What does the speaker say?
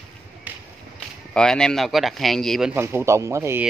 Rồi anh em nào có đặt hàng gì bên phần phụ tùng thì.